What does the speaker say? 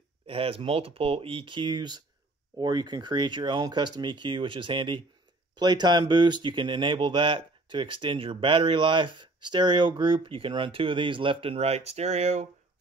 It has multiple EQs, or you can create your own custom EQ, which is handy. Playtime boost, you can enable that to extend your battery life. Stereo group, you can run two of these left and right stereo.